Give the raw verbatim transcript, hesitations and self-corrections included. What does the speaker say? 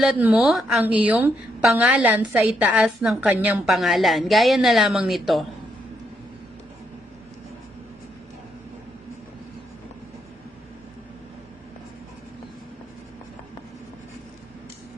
Mo ang iyong pangalan sa itaas ng kanyang pangalan. Gaya na lamang nito.